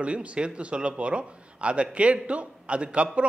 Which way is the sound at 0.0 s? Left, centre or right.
Right.